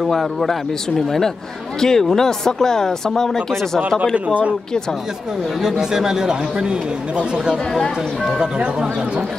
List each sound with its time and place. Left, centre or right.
0.0 s speech: centre
5.6 s speech: centre